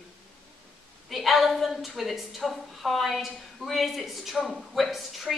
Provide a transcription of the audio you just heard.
The elephant with its tough hide rears its trunk, whips tree.